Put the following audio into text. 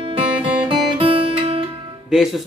D sus.